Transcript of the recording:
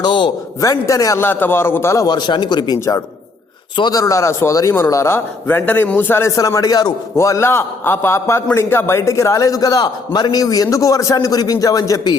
వెంటనే అల్లాహ్ తబారక తఆలా వర్షాన్ని కురిపించాడు. సోదరులారా, సోదరీమణులారా, వెంటనే మూసా అలైహిస్సలాం అడిగారు, ఓ అల్లా, ఆ పాపాత్ముడు ఇంకా బయటికి రాలేదు కదా, మరి నీవు ఎందుకు వర్షాన్ని కురిపించావని చెప్పి.